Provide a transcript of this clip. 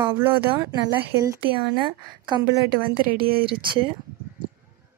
அவ்வளோதான், நல்லா ஹெல்த்தியான கம்பு லட்டு வந்து ரெடி ஆயிருச்சு.